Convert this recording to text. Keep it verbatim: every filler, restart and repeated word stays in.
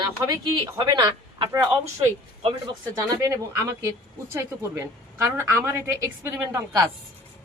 হবে কি হবে না আপনারা অবশ্যই কমেন্ট বক্সে জানাবেন এবং আমাকে উৎসাহিত করবেন, কারণ আমার এটা এক্সপেরিমেন্টাল কাজ।